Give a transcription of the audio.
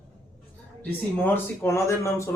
ঋষি মহর্ষি কণাদের নাম শোনা।